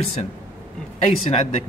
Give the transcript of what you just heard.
سن، اي سن عندك.